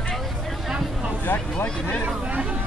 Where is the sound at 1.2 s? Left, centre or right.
Left.